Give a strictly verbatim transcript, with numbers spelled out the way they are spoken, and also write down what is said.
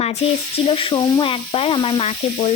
মাঝে এসেছিলো সৌম্য একবার, আমার মাকে বল।